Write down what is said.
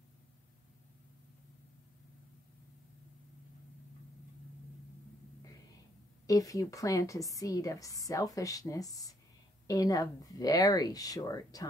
If you plant a seed of selfishness, in a very short time,